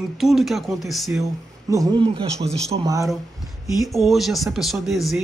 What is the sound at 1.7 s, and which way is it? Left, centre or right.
A man's voice, centre.